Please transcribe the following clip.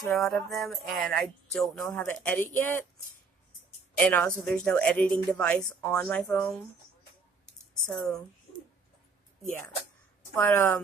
Out of them, and I don't know how to edit yet. And also, there's no editing device on my phone. So, yeah. But,